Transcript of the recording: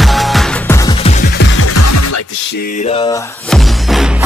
I'ma light the shit up.